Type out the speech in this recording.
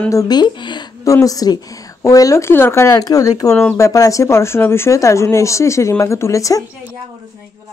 বান্ধবী তনুশ্রী, ও এলো কি দরকার আর কি, ওদের কোনো ব্যাপার আছে পড়াশোনার বিষয়ে, তার জন্য এসে রিমাকে তুলেছে।